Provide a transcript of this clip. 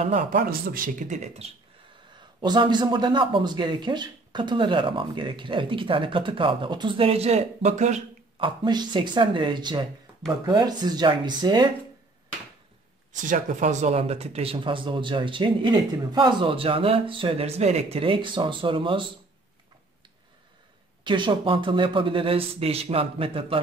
Ne yapar? Hızlı bir şekilde iletir. O zaman bizim burada ne yapmamız gerekir? Katıları aramam gerekir. Evet, iki tane katı kaldı. 30 derece bakır, 60-80 derece bakır. Sizce hangisi? Sıcaklığı fazla olan da titreşim fazla olacağı için iletimin fazla olacağını söyleriz. Ve elektrik son sorumuz. Kirchhoff mantığını yapabiliriz. Değişik metotlar.